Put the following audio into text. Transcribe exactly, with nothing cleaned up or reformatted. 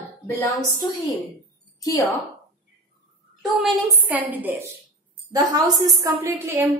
Belongs to him. Here, two meanings can be there. The house is completely empty.